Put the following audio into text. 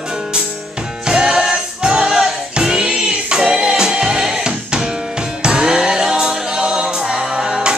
Just what he said. I don't know how.